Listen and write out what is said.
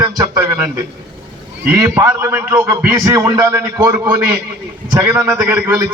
చెప్తా వినండి. ఈ పార్లమెంట్ లో ఒక బీసీ ఉండాలని కోరుకొని జగనన్న దగ్గరికి వెళ్ళి.